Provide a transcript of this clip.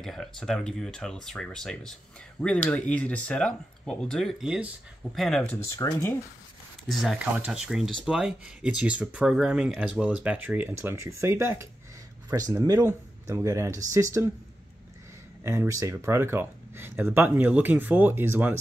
So that'll give you a total of 3 receivers. Really, really easy to set up. What we'll do is we'll pan over to the screen here. This is our color touchscreen display. It's used for programming as well as battery and telemetry feedback. Press in the middle, then we'll go down to system and receiver protocol. Now the button you're looking for is the one that